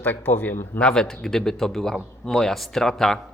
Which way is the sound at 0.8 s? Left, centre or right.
Centre.